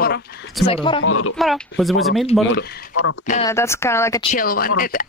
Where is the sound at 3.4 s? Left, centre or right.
Centre.